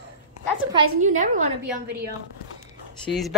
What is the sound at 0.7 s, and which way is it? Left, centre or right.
Speech, centre.